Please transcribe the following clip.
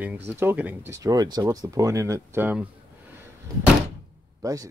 Because it's all getting destroyed, so what's the point in it? Basically.